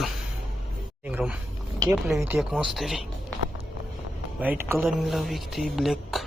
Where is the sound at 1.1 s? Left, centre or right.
Centre.